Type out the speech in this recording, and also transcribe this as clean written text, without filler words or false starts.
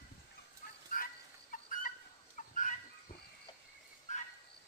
(no speech)